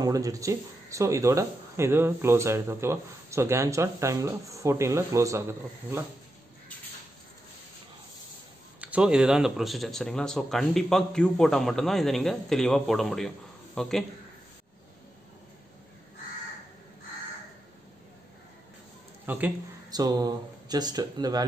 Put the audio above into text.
முடிஞ்சிடுச்சு. ஸோ இதோட இது க்ளோஸ் ஆகிடுது, ஓகேவா? So Gantt chart டைமில் 14இல் க்ளோஸ் ஆகுது, ஓகேங்களா? ஸோ இதுதான் இந்த ப்ரொசீஜர், சரிங்களா? ஸோ கண்டிப்பாக கியூ போட்டால் மட்டும்தான் இதை நீங்கள் தெளிவாக போட முடியும். Okay okay, so just இந்த வேல்யூ.